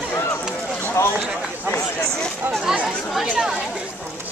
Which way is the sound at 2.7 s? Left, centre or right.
Centre.